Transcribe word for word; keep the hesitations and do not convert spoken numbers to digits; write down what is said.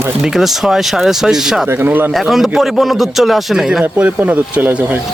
বিকেলে ছয়, সাড়ে ছয়, সাত। দেখেন উলান। এখন তো পরিপূর্ণ দুধ চলে আসে নাই না? জি, জি ভাই, পরিপূর্ণ দুধ চলে আসে ভাই।